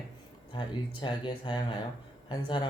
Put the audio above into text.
다 일치하게 사양하여 한 사람.